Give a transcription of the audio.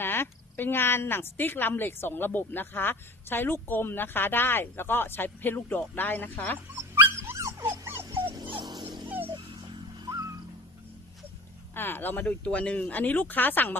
นะเป็นงานหนังสติ๊กลำเหล็ก2ระบบนะคะ ใช้ลูกกลมนะคะได้แล้วก็ใช้ประเภทลูกดอกได้นะคะ เรามาดูอีกตัวหนึ่งอันนี้ลูกค้าสั่งมา